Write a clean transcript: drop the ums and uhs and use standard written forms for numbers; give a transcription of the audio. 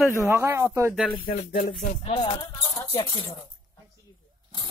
ভাগায় অত দেলে দেলে দেলে দেলে করে আর চেপটে ধরে।